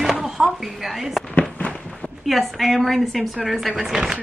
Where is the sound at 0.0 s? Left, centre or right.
Centre.